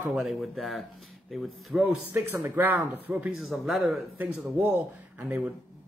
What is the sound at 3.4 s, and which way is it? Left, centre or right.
Speech, centre.